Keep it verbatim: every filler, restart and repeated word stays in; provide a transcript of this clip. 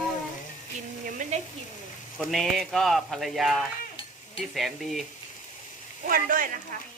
กินยังไม่ได้กินเลย คนนี้ก็ภรรยาที่แสนดี อ้วนด้วยนะคะ